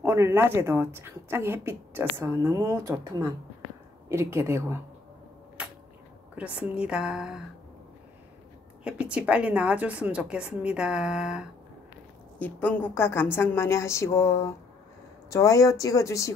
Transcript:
오늘 낮에도 짱짱 햇빛 쪄서 너무 좋더만 이렇게 되고 그렇습니다. 햇빛이 빨리 나와줬으면 좋겠습니다. 이쁜 국화 감상 많이 하시고 좋아요 찍어주시고.